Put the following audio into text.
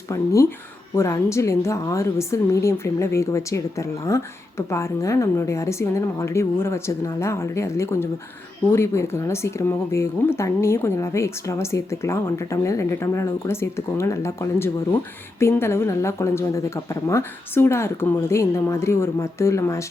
பண்ணி ஒரு 5லேருந்து 6 whistle medium ஃப்ளேமில் வேக வச்சு எடுத்துடலாம். இப்போ பாருங்கள், நம்மளுடைய அரிசி வந்து நம்ம ஆல்ரெடி ஊற வச்சதுனால ஆல்ரெடி அதிலே கொஞ்சம் ஊறி போயிருக்கிறதுனால சீக்கிரமாகவும் வேகும். தண்ணியும் கொஞ்சம் நல்லாவே எக்ஸ்ட்ராவாக சேர்த்துக்கலாம். 1.5 டம்ளர் 2 டம்ளர் அளவு கூட சேர்த்துக்கோங்க, நல்லா குழஞ்சி வரும். இப்போ இந்த அளவு நல்லா குழஞ்சி வந்ததுக்கப்புறமா சூடாக இருக்கும் பொழுதே இந்த மாதிரி ஒரு மத்து இல்லை மேஷ்.